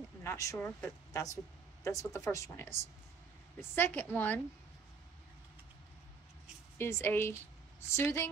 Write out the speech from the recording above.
I'm not sure, but that's what the first one is. The second one is a soothing